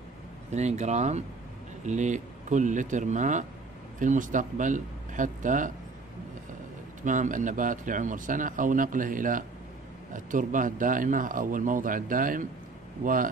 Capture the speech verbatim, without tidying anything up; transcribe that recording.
اثنين جرام لكل لتر ماء في المستقبل حتى إتمام النبات لعمر سنة أو نقله إلى التربة الدائمة أو الموضع الدائم.